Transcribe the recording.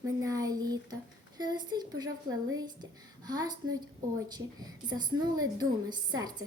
Минає літо, шелестить пожовкле листя, гаснуть очі, заснули думи, серце.